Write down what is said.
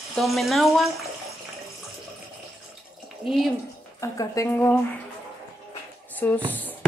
Tomen agua. Y acá tengo sus.